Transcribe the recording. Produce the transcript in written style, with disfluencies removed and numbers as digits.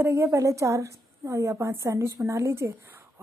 रहिए, पहले 4 या 5 सैंडविच बना लीजिए।